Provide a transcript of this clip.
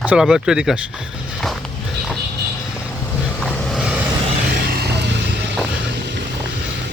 চলো আমরা একটু এদিকে আসি।